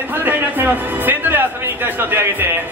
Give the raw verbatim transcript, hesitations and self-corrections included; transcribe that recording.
たくさんいらっしゃいます。セントレア遊びに来た人手挙げて。